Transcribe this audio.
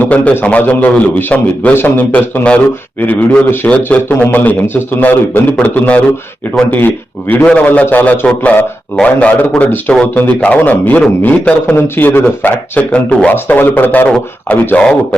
ఎందుకంటే సమాజంలో వీళ్ళు విషం, విద్వేషం నింపేస్తున్నారు. వీరి వీడియోలు షేర్ చేస్తూ మమ్మల్ని హింసిస్తున్నారు, ఇబ్బంది పెడుతున్నారు. ఇటువంటి వీడియోల వల్ల చాలా చోట్ల law and order కూడా డిస్టర్బ్ అవుతుంది. కావున మీరు మీ తరఫు నుంచి ఏదైతే ఫ్యాక్ట్ చెక్ అంటూ వాస్తవాలు పెడతారో అవి జవాబు.